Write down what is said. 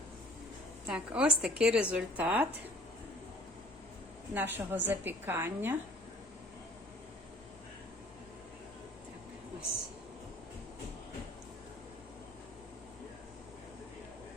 Так, ось такий результат нашого запікання. Так, ось.